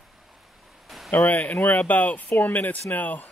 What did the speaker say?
All right, and we're about 4 minutes now.